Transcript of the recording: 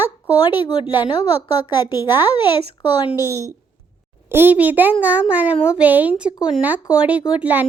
కోడిగుడ్లను ఒక్కొక్కటిగా వేసుకోండి. ఈ విధంగా మనము వేయించుకున్న కోడిగుడ్లన్నీ.